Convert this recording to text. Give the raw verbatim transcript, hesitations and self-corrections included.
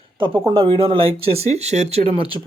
తప్పకుండా వీడియోను లైక్ చేసి షేర్ చేయడం మర్చిపో.